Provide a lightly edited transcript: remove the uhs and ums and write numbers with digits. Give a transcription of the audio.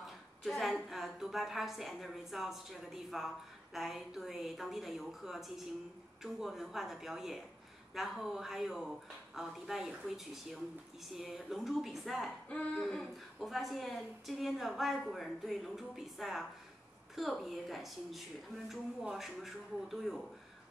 就在Dubai Parks and Resorts 这个地方来对当地的游客进行中国文化的表演，然后还有迪拜也会举行一些龙舟比赛。我发现这边的外国人对龙舟比赛啊特别感兴趣，他们周末什么时候都有。